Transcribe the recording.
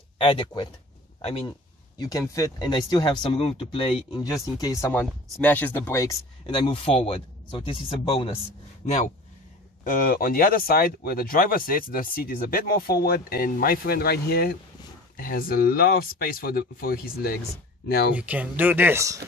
adequate. I mean, you can fit, and I still have some room to play in just in case someone smashes the brakes and I move forward. So this is a bonus. Now, on the other side where the driver sits, the seat is a bit more forward, and my friend right here has a lot of space for his legs. Now you can do this.